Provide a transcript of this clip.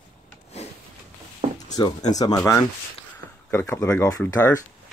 So inside my van, got a couple of big off-road tires.